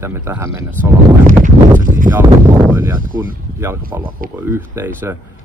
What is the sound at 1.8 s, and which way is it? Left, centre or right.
Speech, right.